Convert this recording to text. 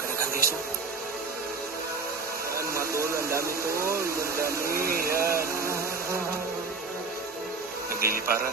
Kadaghan guys, oh. Yan mga tol, ang dami tol, ang dami, yan. Nagliliparan.